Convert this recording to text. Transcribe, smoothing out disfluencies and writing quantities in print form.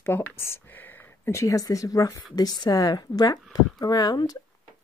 Spots, and she has this wrap around.